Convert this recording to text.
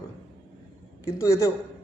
কিন্তু এতে।